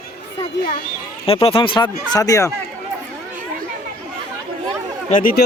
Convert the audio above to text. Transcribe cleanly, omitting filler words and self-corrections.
হ্যাঁ, প্রথম সাদিয়া, দ্বিতীয়।